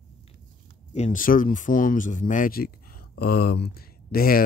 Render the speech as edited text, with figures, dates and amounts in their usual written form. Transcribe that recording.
In certain forms of magic, they